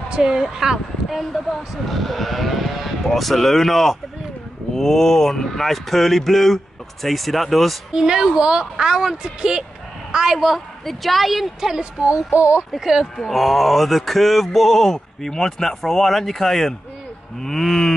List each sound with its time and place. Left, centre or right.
0.1 s a woman's voice: centre
1.2 s speech: centre
7.9 s a woman's voice: centre
11.6 s a woman's voice: centre
12.4 s speech: right
12.7 s a woman's voice: centre
17.4 s cattle: centre